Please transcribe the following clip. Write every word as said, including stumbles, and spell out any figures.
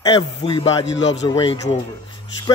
Everybody loves a Range Rover.